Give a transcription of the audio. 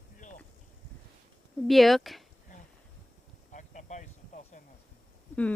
Björk. Akta bajset där sen.